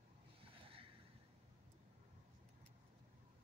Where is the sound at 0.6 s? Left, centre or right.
Right.